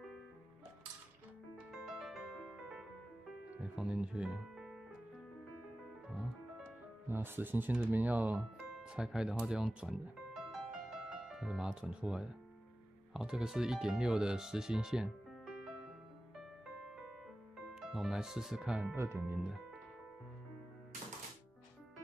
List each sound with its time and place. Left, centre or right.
1.7 s music: centre
3.4 s music: centre
7.1 s speech: right
8.8 s speech: centre
10.5 s music: centre
13.1 s speech: centre
17.7 s speech: centre
19.4 s music: centre